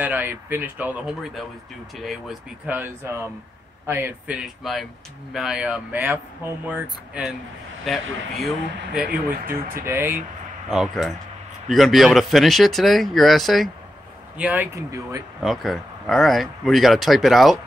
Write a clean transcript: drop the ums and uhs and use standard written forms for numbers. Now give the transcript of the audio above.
That I had finished all the homework that was due today was because I had finished my math homework and that review that it was due today. Okay. You're going to be able to finish it today, your essay? Yeah, I can do it. Okay. All right. Well, you got to type it out?